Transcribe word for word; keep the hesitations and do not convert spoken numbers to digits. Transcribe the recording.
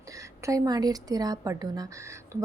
Try ಮಾಡಿರ್ತೀರಾ ಪಡ್ಡುನ. ತುಂಬ.